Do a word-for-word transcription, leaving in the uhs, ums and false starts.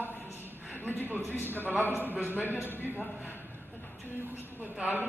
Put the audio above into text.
Κάποιος μην κυκλοτσίσει κατά λάθος την πεσμένη ασπίδα και ο ήχος του μετάλλου.